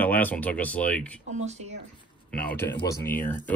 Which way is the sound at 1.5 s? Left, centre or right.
Right.